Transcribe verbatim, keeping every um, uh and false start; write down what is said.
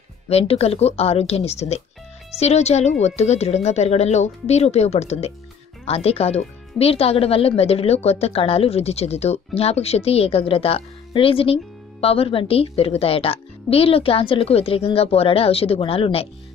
వెంట్రుకలకు ఆరోగ్యాన్ని ఇస్తుంది. శిరోజాలు ఒత్తుగా దృఢంగా పెరగడంలో బీర్ ఉపయోగపడుతుంది. అంతేకాదు, బీర్ తాగడం వల్ల మెదడులో కొత్త కణాలు వృద్ధి చెందుతూ జ్ఞాపకశక్తి, ఏకాగ్రత, రీజనింగ్ పవర్ వంటి పెరుగుతాయట. బీర్లో క్యాన్సర్లకు వ్యతిరేకంగా పోరాడే ఔషధ గుణాలున్నాయి.